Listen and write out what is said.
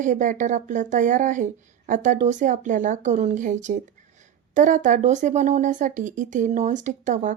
हे बॅटर आपलं तयार आहे. आता डोसे आपल्याला करून घ्यायचेत. तर आता डोसे बनवण्यासाठी इथे नॉनस्टिक तवा.